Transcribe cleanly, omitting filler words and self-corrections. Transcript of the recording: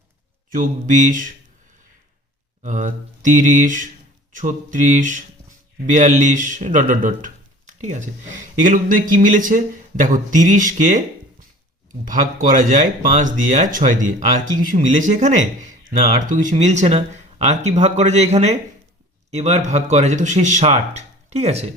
24, 30, 36, 42, dot dot dot, ঠিক আছে। এগুলোর মধ্যে কি মিলেছে? দেখো, 30কে ভাগ করা যায় 5 দিয়ে আর 6 দিয়ে। আর কি কিছু মিলেছে এখানে? না, আর তো কিছু মিলছে না। আর কি ভাগ করা যায় এখানে? এবার ভাগ করা যেত সেই 60, ঠিক আছে।